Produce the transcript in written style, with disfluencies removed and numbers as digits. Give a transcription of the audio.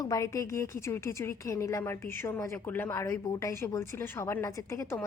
বাড়িতে গিয়ে খিচুড়ি টিচুড়ি খেয়ে নিলাম আর ভীষণ মজা করলাম। আর ওই বউটা এসে বলছিল সবার নাচের থেকে তোমার।